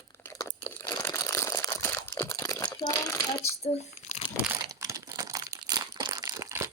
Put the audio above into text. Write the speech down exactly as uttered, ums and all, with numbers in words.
Şu an açtım.